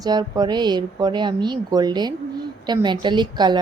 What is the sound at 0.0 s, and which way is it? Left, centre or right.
A woman's voice, centre.